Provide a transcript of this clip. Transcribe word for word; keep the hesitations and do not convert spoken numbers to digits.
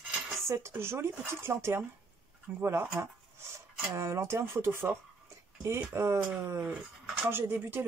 Cette jolie petite lanterne. Donc voilà, hein, euh, lanterne photophore. Et euh, quand j'ai débuté le